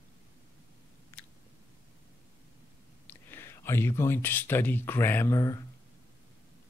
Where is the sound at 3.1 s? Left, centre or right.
Centre.